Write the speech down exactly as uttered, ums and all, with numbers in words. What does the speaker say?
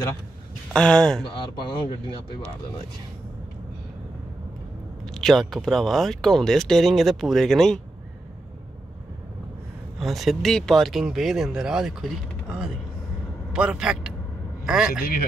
ذرا۔ ہاں۔ باہر پانا ہن گڈی نے آپے باہر دینا دیکھی۔ چک بھراوا، گھمدے سٹیئرنگ ایہدے پورے کہ نہیں؟ ہاں، سدھی پارکنگ بے دے اندر۔ آہ دیکھو جی، آہ دے پرفیکٹ۔ سدھی وی۔